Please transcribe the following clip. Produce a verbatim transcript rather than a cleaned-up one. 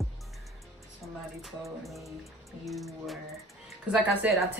Somebody told me you were, because like I said, I